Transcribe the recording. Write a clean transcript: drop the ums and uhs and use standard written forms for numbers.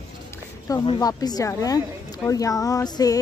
तो हम वापस जा रहे हैं और यहाँ से।